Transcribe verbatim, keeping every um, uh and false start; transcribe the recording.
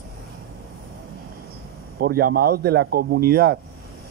Por llamados de la comunidad.